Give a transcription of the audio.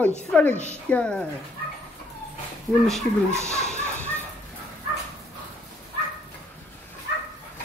쓰라려, 이 새끼야. 이놈의 새끼들, 씨.